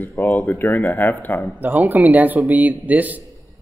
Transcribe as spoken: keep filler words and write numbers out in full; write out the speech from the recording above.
Ball during the halftime. The homecoming dance will be this.